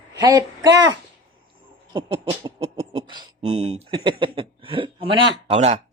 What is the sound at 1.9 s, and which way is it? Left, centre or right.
Speech, centre.